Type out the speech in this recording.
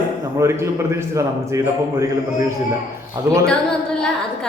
നമ്മൾ ഒരിക്കലും പ്രതീക്ഷിച്ചില്ല, നമ്മൾ ചെയ്തപ്പം ഒരിക്കലും പ്രതീക്ഷിച്ചില്ല. അതുപോലെ മാത്രമല്ല, അത്.